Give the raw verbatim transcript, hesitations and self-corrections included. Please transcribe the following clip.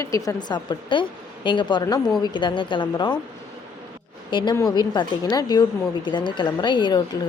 Tiffin சாப்பிட்டு எங்கே போகிறோன்னா மூவிக்கு தாங்க கிளம்புறோம். என்ன மூவின்னு பார்த்தீங்கன்னா டியூட் மூவிக்கு தாங்க கிளம்புறோம். ஈரோட்டில்.